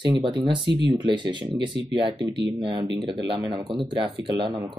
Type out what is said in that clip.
So இங்கே பார்த்தீங்கன்னா CPU utilisation, இங்கே சிபியூ ஆக்டிவிட்டி என்ன அப்படிங்கிறது எல்லாமே நமக்கு வந்து கிராஃபிக்கலாக நமக்கு.